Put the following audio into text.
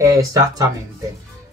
Exactamente.